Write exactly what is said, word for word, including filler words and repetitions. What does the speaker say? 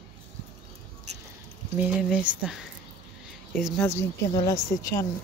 Miren esta. Es más bien que no las echan.